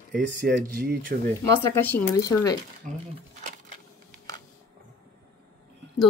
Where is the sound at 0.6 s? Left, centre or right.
Right.